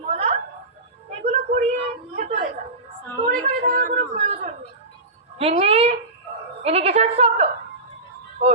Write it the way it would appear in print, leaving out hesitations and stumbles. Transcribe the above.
বলা, এগুলো কুড়িয়ে ভেতরে যা, তোর এখানে থাকার কোনো প্রয়োজন নেই। গিন্নি, গিন্নি, কিসের শব্দ? ও।